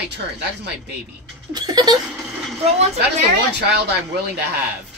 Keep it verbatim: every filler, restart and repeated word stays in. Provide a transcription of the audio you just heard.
Turn. That is my baby. Bro wants That is the one child I'm willing to have.